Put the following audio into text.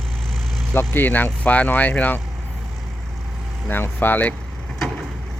ล็อกกี้นางฟ้าน้อยพี่น้อง นางฟ้าเล็ก